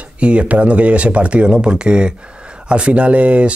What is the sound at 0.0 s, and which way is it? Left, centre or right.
Speech, right.